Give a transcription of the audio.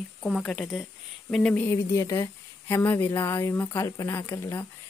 කුමකටද? මෙන්න මේ විදියට හැම වෙලාවෙම කල්පනා කරලා.